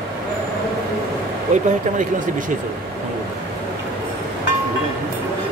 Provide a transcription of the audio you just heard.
ওই পাশেরটা আমার ইকুইভ্যালেন্সি বেশি হয়েছে।